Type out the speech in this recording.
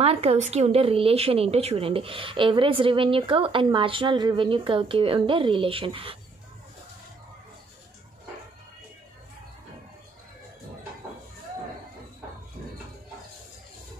కర్వ్స్కి ఉండే రిలేషన్ ఏంటో చూడండి. Average revenue curve and marginal revenue కర్వ్కి ఉండే రిలేషన్.